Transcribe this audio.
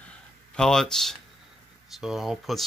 Pellets. So I'll put